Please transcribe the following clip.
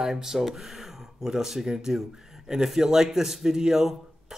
So what else are you going to do? And if you like this video,